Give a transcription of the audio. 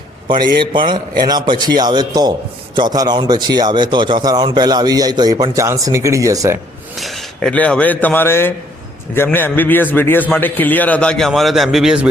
પણ એ પણ એના પછી આવે તો, ચોથા રાઉન્ડ પછી આવે તો. ચોથા રાઉન્ડ પહેલાં આવી જાય તો એ પણ ચાન્સ નીકળી જશે. એટલે હવે તમારે જેમને એમબીબીએસ, બીડીએસ માટે ક્લિયર હતા કે અમારે તો એમબીબીએસ.